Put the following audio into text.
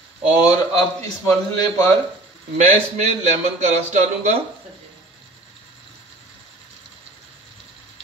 और अब इस मरहले पर मैं इसमें लेमन का रस डालूंगा।